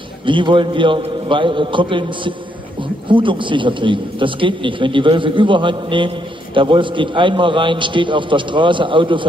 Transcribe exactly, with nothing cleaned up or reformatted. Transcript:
Wie wollen wir Koppeln hutungssicher kriegen? Das geht nicht. Wenn die Wölfe überhand nehmen, der Wolf geht einmal rein, steht auf der Straße, Auto fährt.